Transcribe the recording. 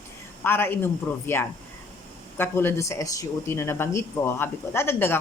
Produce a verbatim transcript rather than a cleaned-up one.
Para i-improve yan. Katulad doon sa S G O T na nabanggit ko, sabi ko, dadagdagan.